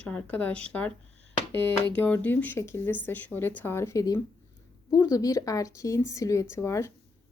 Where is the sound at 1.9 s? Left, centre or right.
Centre.